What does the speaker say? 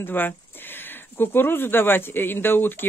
2. Кукурузу давать индоутке.